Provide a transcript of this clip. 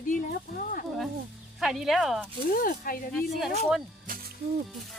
ดีแล้วป้า ขายดีแล้วเหรอ เออไข่ ดีแล้ว เชื่อทุกคน